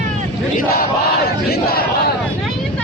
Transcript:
जिंदाबाद, जिंदाबाद।